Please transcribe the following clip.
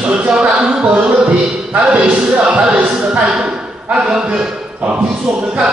楚交代乌博的问题，台北市要有台北市的态度，啊对不对？好，提出我们的看。